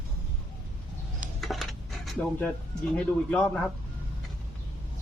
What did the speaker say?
เดี๋ยวผมจะยิงให้ดูอีกรอบนะครับ